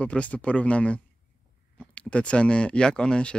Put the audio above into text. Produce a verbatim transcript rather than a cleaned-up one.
Po prostu porównamy te ceny, jak one się